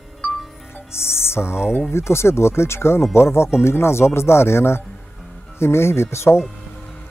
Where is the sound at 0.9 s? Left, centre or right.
Left.